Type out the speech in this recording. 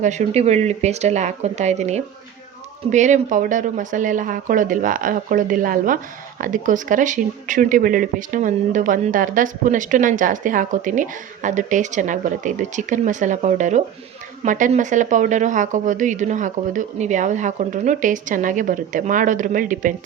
ಶುಂಠಿ ಬೆಳ್ಳುಳ್ಳಿ ಪೇಸ್ಟೆಲ್ಲ ಹಾಕ್ಕೊತಾ ಇದ್ದೀನಿ. ಬೇರೆ ಪೌಡರು ಮಸಾಲೆ ಎಲ್ಲ ಹಾಕ್ಕೊಳ್ಳೋದಿಲ್ಲ ಅಲ್ವಾ, ಅದಕ್ಕೋಸ್ಕರ ಶುಂಠಿ ಬೆಳ್ಳುಳ್ಳಿ ಪೇಸ್ಟ್ನ ಒಂದು ಅರ್ಧ ಸ್ಪೂನಷ್ಟು ನಾನು ಜಾಸ್ತಿ ಹಾಕೋತೀನಿ, ಅದು ಟೇಸ್ಟ್ ಚೆನ್ನಾಗಿ ಬರುತ್ತೆ. ಇದು chicken masala powder, mutton masala powder ಹಾಕೋಬೋದು, ಇದನ್ನು ಹಾಕೋಬೋದು. ನೀವು ಯಾವ್ದು ಹಾಕೊಂಡ್ರೂ ಟೇಸ್ಟ್ ಚೆನ್ನಾಗೇ ಬರುತ್ತೆ, ಮಾಡೋದ್ರ ಮೇಲೆ ಡಿಪೆಂಡ್ಸ್.